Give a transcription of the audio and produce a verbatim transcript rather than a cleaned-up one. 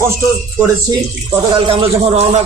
কষ্ট করেছি। গতকালকে আমরা যখন রওনা।